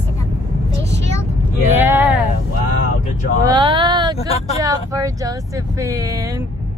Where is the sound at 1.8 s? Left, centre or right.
Centre.